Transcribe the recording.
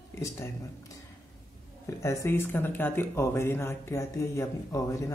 इस टाइप में। फिर ऐसे ही इसके अंदर क्या आती है, ओवेरियन आर्टरी आती है, ये अपनी ओवेरियन।